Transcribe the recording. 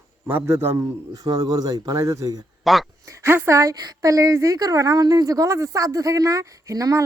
মাপ দে তো, আমি সোনার ঘর যাই বানাই দে তুই। হ্যাঁ সাই, তাহলে এই যেই করবা না, আমার যে গলাতে চাপ দিয়ে থাকে না, হেনা মাল।